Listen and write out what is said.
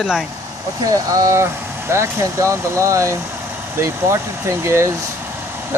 Line. Okay, backhand down the line, the important thing is